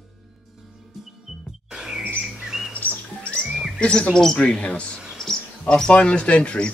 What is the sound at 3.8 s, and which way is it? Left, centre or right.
Speech, centre.